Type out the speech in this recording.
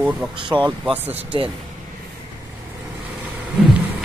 Raxaul bus stand.